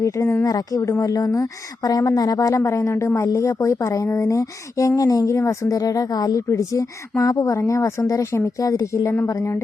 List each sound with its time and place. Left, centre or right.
0.4 s speech: left
0.8 s a woman's voice: left
1.0 s a woman's voice: left
5.3 s speech: left
6.5 s a woman's voice: left